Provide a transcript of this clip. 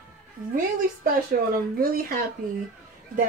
Really special, and I'm really happy that